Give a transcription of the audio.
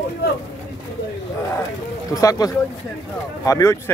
Tu sabe quanto? A 1.800.